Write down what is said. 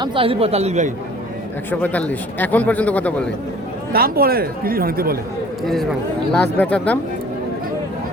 দাম চাইছি 45 ভাই। 145। এখন পর্যন্ত কত বলে? দাম বলে 30 ভাঙতে বলে। 30 ভাঙতে। লাস্ট বেচার দাম?